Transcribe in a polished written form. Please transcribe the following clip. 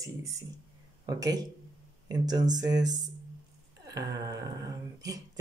Sí. Ok. Entonces,